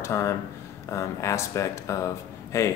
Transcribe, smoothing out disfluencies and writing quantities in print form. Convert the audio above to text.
Time aspect of, hey,